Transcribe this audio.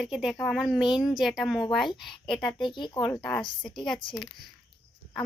দেখাবো আমার মেন যেটা মোবাইল, এটা থেকেই কলটা আসছে, ঠিক আছে।